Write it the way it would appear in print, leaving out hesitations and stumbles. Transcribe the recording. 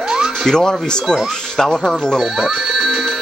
You don't want to be squished. That would hurt a little bit.